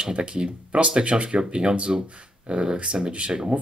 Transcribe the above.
Takie proste książki o pieniądzu chcemy dzisiaj omówić.